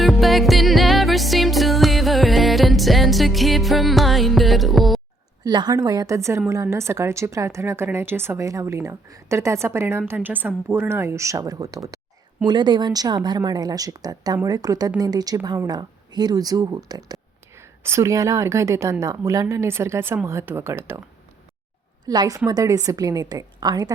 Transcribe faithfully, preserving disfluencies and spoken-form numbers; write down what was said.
Her back, they never seem to leave her head and tend to keep her minded. लहान वयातच जर मुलांना सकाळची प्रार्थना करण्याची सवय लावली ना, तर त्याचा परिणाम त्यांच्या संपूर्ण आयुष्यावर होतो. मुलं देवांचे आभार मानायला शिकतात, त्यामुळे कृतज्ञतेची भावना ही रुजू होते. सूर्याला अर्घ्य देताना मुलांना निसर्गाचं महत्त्व कळतं. लाईफमध्ये डिसिप्लिन येते आणि.